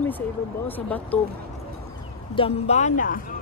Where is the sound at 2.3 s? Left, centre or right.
Centre.